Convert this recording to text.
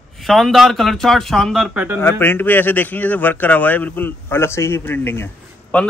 शानदार colour chart, शानदार pattern है। प्रिंट भी ऐसे देखेंगे जैसे वर्क करा हुआ है, बिल्कुल अलग से ही प्रिंटिंग है।